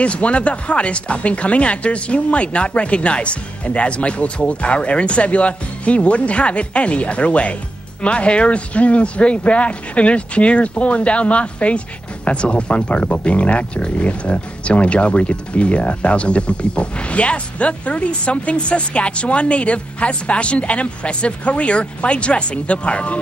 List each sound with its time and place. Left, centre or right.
0.0 s speech: left